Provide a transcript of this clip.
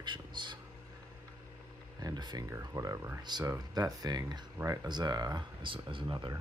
And a finger, whatever. So that thing right there is another.